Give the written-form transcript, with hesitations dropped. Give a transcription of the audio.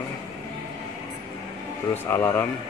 Terus alarm.